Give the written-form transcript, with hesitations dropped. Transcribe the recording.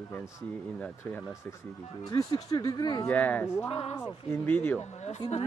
You can see in a 360 degree. 360 degrees? Yes. Wow. In video. In